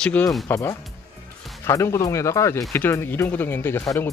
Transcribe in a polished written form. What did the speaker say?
지금 봐봐. 4륜구동에다가 이제 기존 2륜구동인데 이제 4륜구동.